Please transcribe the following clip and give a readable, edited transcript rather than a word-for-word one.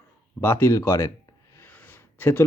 বাতিল করেন।